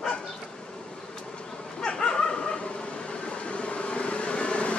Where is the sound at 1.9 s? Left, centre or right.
Left.